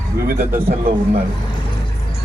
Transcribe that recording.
వివిధ దశల్లో ఉన్నాయి.